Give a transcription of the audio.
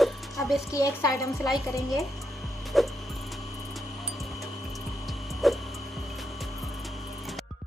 अब इसकी एक साइड हम सिलाई करेंगे।